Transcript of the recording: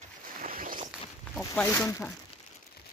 ออกไปก่อนค่ะ